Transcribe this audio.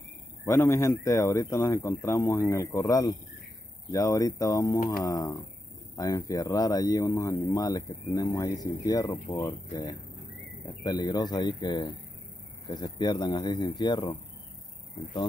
Bueno, mi gente, ahorita nos encontramos en el corral. Ya ahorita vamos a enfierrar allí unos animales que tenemos ahí sin fierro, porque es peligroso ahí que se pierdan así sin fierro. Entonces,